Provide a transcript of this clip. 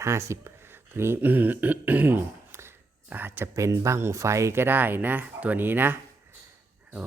50 ตัวนี้ อาจจะเป็นบั้งไฟก็ได้นะ ตัวนี้นะ